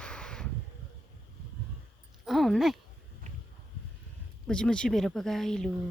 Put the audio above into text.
ఉన్నాయి బుజ్జి బుజ్జి మిరపకాయలు.